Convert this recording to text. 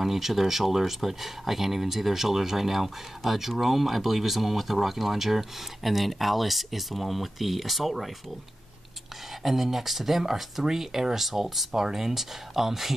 On each of their shoulders, but I can't even see their shoulders right now. Jerome, I believe, is the one with the rocket launcher, and then Alice is the one with the assault rifle. And then next to them are three Air Assault Spartans.